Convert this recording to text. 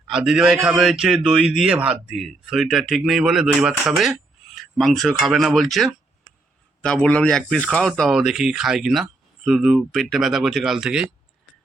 আর দিদিভাই খাবে হচ্ছে দই দিয়ে ভাত দিয়ে। শরীরটা ঠিক নেই বলে দই ভাত খাবে, মাংস খাবে না বলছে। তা বললাম যে এক পিস খাও, তাও দেখি খায় কিনা। শুধু পেটটা ব্যথা করছে কাল থেকে।